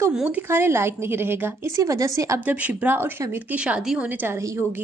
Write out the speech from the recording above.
को मुंह दिखाने लायक नहीं रहेगा। इसी वजह से अब जब शिब्रा और शमीर की शादी होने जा रही होगी।